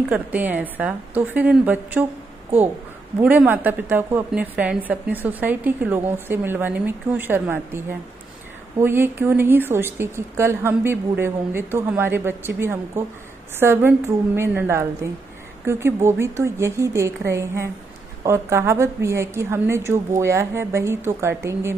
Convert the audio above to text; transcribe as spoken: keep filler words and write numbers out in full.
करते हैं ऐसा, तो फिर इन बच्चों को बूढ़े माता पिता को अपने फ्रेंड्स, अपनी सोसाइटी के लोगों से मिलवाने में क्यों शर्म आती है? वो ये क्यों नहीं सोचती कि कल हम भी बूढ़े होंगे तो हमारे बच्चे भी हमको सर्वेंट रूम में न डाल दें, क्योंकि वो भी तो यही देख रहे हैं। और कहावत भी है कि हमने जो बोया है वही तो काटेंगे।